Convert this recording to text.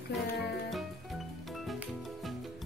Ke.